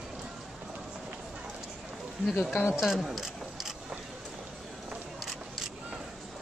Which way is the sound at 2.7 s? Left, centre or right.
Centre.